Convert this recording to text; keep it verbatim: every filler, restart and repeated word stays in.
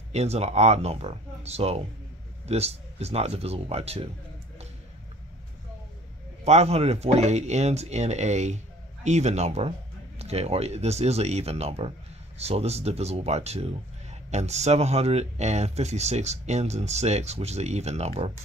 ends in an odd number, so this is not divisible by two. five hundred forty-eight ends in a even number, okay, or this is an even number, so this is divisible by two. And seven hundred fifty-six ends in six, which is an even number.